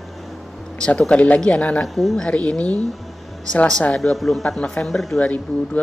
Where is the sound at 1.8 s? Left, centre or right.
Centre.